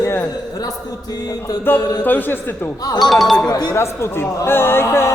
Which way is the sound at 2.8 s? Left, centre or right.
Left.